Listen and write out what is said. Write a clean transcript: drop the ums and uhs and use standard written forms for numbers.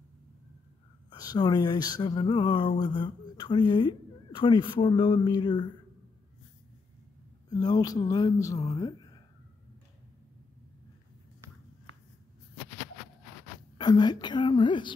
A Sony A7R with a 24 millimeter Minolta lens on it. And that camera is